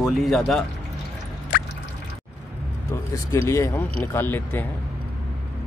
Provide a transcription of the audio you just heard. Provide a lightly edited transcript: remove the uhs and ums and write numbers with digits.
गोली ज़्यादा, तो इसके लिए हम निकाल लेते हैं।